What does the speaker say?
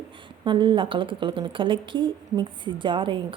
நல்லா கலக்கு கலக்குன்னு கலக்கி மிக்ஸி ஜாரையும்.